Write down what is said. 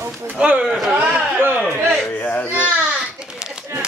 There he has it.